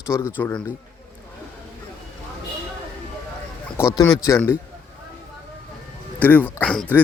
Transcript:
వరకు చూడండి. కొత్త మిర్చి అండి. 3.